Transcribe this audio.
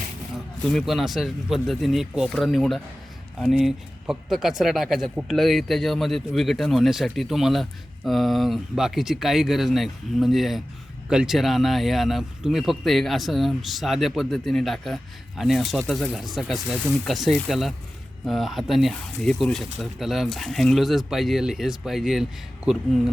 तुम्ही पण असं पद्धतीने एक कोपरा निवडा आणि फक्त कचरा टाकायचा. कुठलंही त्याच्यामध्ये विघटन होण्यासाठी तुम्हाला बाकीची काही गरज नाही. म्हणजे कल्चर आणा, हे आणा, तुम्ही फक्त एक असं साध्या पद्धतीने टाका आणि स्वतःचा घरचा कचरा आहे, तुम्ही कसंही त्याला हाताने हे करू शकता. त्याला हँगलोजच पाहिजे, हेच पाहिजे.